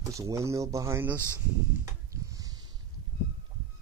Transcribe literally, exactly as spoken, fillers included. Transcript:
There's a windmill behind us.